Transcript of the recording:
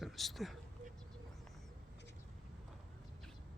Üstü.